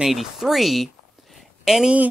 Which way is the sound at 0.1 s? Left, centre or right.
Centre.